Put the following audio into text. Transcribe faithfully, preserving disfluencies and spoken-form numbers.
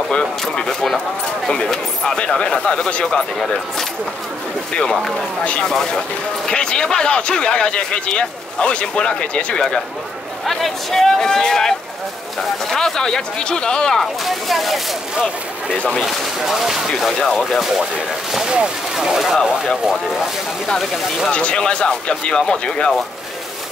过准备要分啊，准备要分。啊，免啦免啦，等下要阁小家庭啊咧。对嘛，七八九，摕钱的拜托，手举起来者，摕钱的，啊，为什么分啊？摕钱的手举起来。啊，摕钱，摕钱来。口罩也一支手就好啊。没啥物，你有当时我给他换一个呢，我我给他换一个。一千块上，咸猪肉，莫钱起来我。